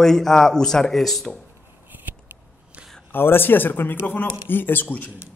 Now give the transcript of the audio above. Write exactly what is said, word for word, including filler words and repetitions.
Voy a usar esto. Ahora sí, acerco el micrófono y escuchen.